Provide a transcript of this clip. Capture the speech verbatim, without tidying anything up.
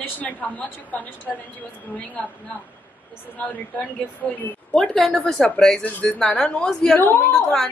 Punishment, how much you punished her when she was growing up now. This is now return gift for you. What kind of a surprise is this? Nana knows we are No, coming to Thane.